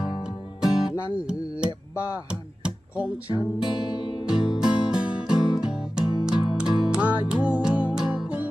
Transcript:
นั่นแหละบ้านของฉัน มาอยู่กรุง